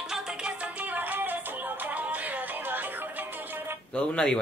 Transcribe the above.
Toda una diva.